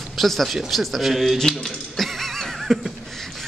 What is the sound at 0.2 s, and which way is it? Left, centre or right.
A man's voice, centre.